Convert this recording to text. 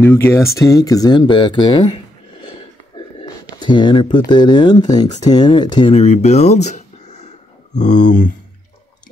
New gas tank is in back there. Tanner put that in. Thanks, Tanner at Tanner Rebuilds.